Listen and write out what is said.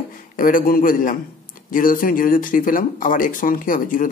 এবার এটা গুণ করে দিলাম, 0.003 পেলাম। আবার এক্স সমান কী হবে? জিরো।